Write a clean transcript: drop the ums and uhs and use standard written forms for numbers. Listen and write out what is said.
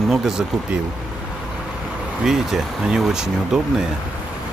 Много закупил. Видите, они очень удобные.